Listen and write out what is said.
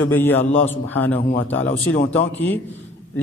Dezobeir Allah subhanahu wa ta'ala. Osi lontan ki